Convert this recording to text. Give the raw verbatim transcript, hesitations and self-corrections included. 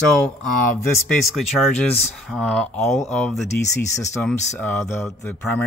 So uh, this basically charges uh, all of the D C systems, uh, the, the primary.